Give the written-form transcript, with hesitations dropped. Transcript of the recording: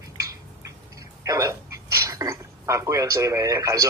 Hebat. Aku yang sering nanya Kazo.